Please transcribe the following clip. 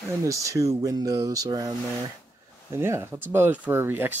And there's two windows around there. And yeah, that's about it for the